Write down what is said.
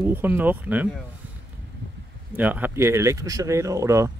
Suchen noch, ne? Ja. Ja, habt ihr elektrische Räder oder?